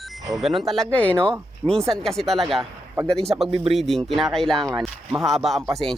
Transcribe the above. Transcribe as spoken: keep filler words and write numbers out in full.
O, ganun talaga eh, no? Minsan kasi talaga, pagdating sa pagbe-breeding, kinakailangan mahaba ang pasensya.